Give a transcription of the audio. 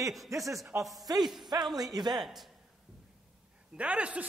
This is a faith family event. That is to